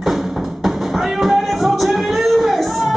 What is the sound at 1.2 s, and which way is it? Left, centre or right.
Music, centre.